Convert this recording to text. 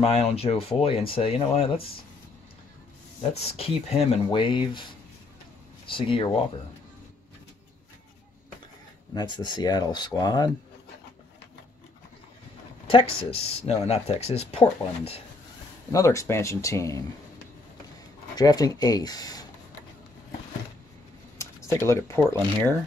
My own Joe Foy and say, you know what, let's keep him and waive Segee or Walker. And that's the Seattle squad. Texas. No, not Texas. Portland. Another expansion team. Drafting 8th. Let's take a look at Portland here.